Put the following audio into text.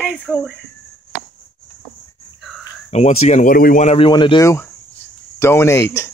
And once again, what do we want everyone to do? Donate.